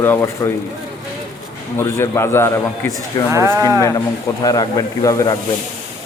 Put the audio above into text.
অবশ্যই মরিচের বাজার এবং কী সিস্টেমে মরিচ কিনবেন এবং কোথায় রাখবেন, কিভাবে রাখবেন।